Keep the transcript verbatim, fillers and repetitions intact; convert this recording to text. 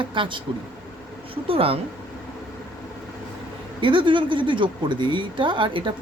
এক কাজ করি, সুতরাং এদের দুজনকে যদি যোগ করে দিই, এইটা আর এটা।